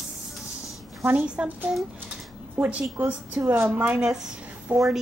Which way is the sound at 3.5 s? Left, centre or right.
Right.